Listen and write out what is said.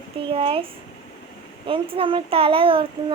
Guys. എന്നിട്ട് നമ്മൾ തല തോർത്തുന്ന.